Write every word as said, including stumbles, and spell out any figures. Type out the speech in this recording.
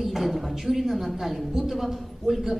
Елена Бачурина, Наталья Бутова, Ольга.